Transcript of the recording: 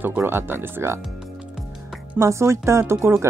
ところあったんですが、まあそういったところか